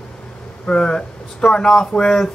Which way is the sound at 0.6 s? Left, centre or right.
Centre.